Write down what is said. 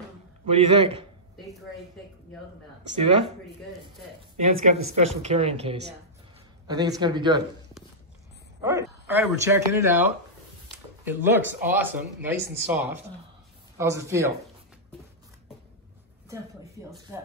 What do you think? Big, gray, thick yoga mat. See that? Pretty good and thick. And it's got the special carrying case. Yeah. I think it's going to be good. All right. All right, we're checking it out. It looks awesome, nice and soft. How's it feel? Definitely feels better.